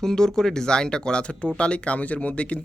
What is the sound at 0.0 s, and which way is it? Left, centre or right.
Speech, centre.